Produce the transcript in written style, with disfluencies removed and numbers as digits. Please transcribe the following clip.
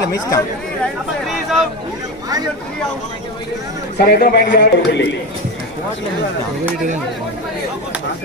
Sir எத்தனை point sir? ஒரு புள்ளி.